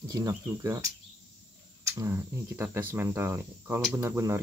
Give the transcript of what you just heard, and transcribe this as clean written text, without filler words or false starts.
Jinak juga. Nah, ini kita tes mental nih. Kalau benar-benar.